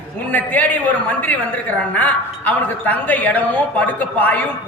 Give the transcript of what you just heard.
உன்னை தேடி ஒரு மந்திரி வந்திருக்கிறான்னா அவனுக்கு தங்க இடமும் படுக்க பாயும்.